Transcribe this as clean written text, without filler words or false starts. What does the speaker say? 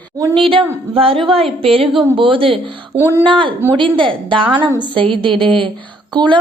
உன்னிடம் வருவாய் பெருகும்போது உன்னால் முடிந்த தானம் செய்திடு. குலம்.